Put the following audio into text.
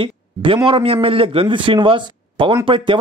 Bhimavaram MLA గ్రంథి శ్రీనివాస్ పవన్పై తీవ్ర